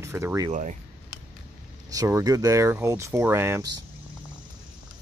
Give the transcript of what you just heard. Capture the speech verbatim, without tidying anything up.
For the relay. So we're good there, holds four amps.